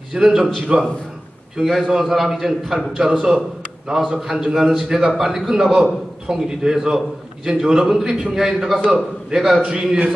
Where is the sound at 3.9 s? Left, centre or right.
Centre.